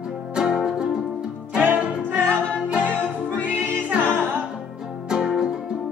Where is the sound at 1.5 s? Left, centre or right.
Right.